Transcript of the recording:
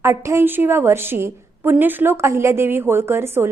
88व्या वर्षी पुण्यश्लोक अहिल्यादेवी होळकर.